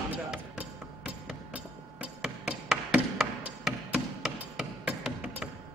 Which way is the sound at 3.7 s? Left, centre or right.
Centre.